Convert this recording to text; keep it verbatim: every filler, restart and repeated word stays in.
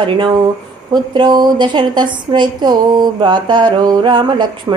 पुत्रौ दशरथस्मृतौ भ्रातारौ रामलक्ष्मण।